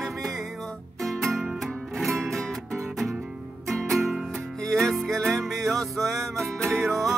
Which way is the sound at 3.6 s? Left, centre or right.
Centre.